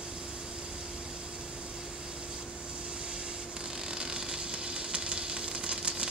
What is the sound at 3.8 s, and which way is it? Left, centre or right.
Sizzle, centre.